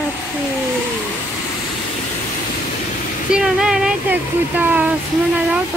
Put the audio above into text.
Siin on hea näide, kuidas mõned autod.